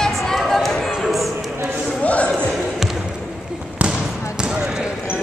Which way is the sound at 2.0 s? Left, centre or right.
Left.